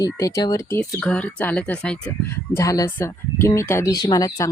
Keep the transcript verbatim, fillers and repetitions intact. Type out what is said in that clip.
त्याच्यावरतीच घर चालत असायचं. झालं असं की मी त्या दिवशी मला चांगलं.